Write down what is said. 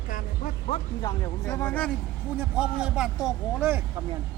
การเนี่ยเบิด เบิดทุกอย่างเลยผม แต่ว่างานนี่ผู้เนี่ยพอผู้ใหญ่บ้านโตโผเลย ครับแม่น